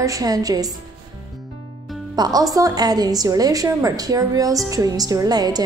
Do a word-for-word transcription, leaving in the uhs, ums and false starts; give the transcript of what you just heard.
Changes, but also add insulation materials to insulate.